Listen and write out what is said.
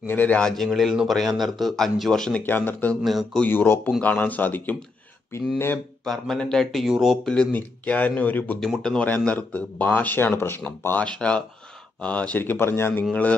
ഇങ്ങനെ രാജ്യങ്ങളിൽ എന്ന് പറയാൻ നേരത്ത് 5 വർഷം നിൽക്കാൻ നേരത്ത് നിങ്ങൾക്ക് യൂറോപ്പും കാണാൻ സാധിക്കും. പിന്നെ പെർമനൻ്റായിട്ട് യൂറോപ്പിൽ നിൽക്കാൻ ഒരു ബുദ്ധിമുട്ടെന്ന് പറയാൻ നേരത്ത് ഭാഷയാണ് പ്രശ്നം. ഭാഷ ശരിക്കും പറഞ്ഞാൽ നിങ്ങൾ